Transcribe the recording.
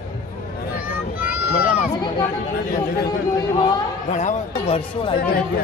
મળ્યા માસી, ઘણા વર્ષો લાગી ગયા.